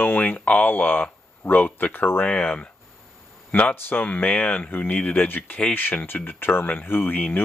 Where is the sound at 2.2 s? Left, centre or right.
Left.